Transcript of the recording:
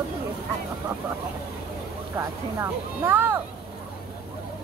Got you now. No.